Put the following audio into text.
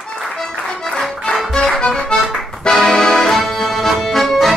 (no speech)